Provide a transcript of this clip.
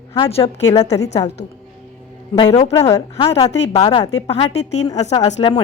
हा जप केला तरी चालतो. भैरव प्रहर हा रात्री 12 ते पहाटे 3 असा असल्यामुळे.